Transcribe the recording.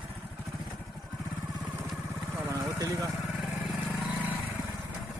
Hotel ka.